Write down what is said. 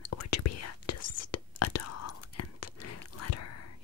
Would you be just a doll and let her,